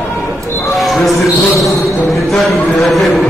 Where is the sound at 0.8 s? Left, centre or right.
Centre.